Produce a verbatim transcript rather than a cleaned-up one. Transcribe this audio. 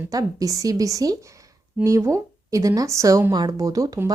ಅಂತ ಬಿಸಿ ಬಿಸಿ ನೀವು ಇದನ್ನು ಸರ್ವ್ ಮಾಡ್ಬೋದು. ತುಂಬ.